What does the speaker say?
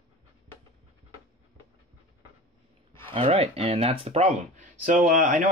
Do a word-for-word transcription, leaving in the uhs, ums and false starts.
All right, and that's the problem. So uh, I know